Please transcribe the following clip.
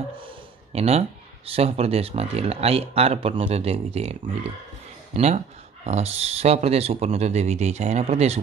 એના સહપ્રદેશમાંથી, એટલે I R પરનું તદેવ વિધેય મળ્યું. એના સહપ્રદેશ ઉપરનું તદેવ વિધેય છે, એના પ્રદેશ.